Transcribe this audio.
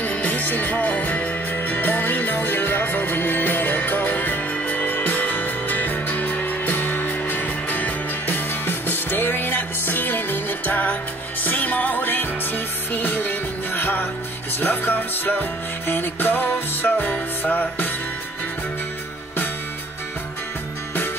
Missing home. Only know you love her when you let her go. Staring at the ceiling in the dark, same old empty feeling in your heart. 'Cause love comes slow and it goes so fast.